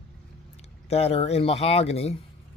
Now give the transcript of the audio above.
that are in mahogany.